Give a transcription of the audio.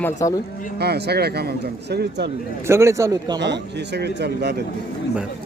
कामाला चालू आहे? हा, सगळ्या कामाला चालू, सगळी चालू आहे. सगळे चालू आहेत कामाला? हे सगळे चालू दादा. बर.